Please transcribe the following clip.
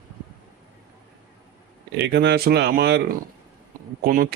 এখানে আসলে আমার কোনো।